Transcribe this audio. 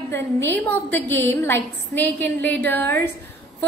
The name of the game, like Snake and Ladders.